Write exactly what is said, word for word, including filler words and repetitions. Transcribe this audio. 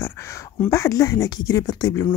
ومن بعد لهنا كي قريب تطيب.